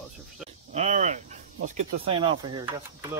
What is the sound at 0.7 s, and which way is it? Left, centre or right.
Speech, right.